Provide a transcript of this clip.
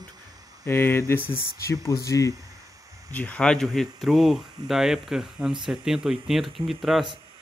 Desses tipos de rádio retrô da época anos 70, 80, que me traz.